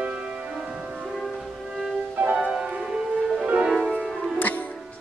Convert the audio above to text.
(no speech)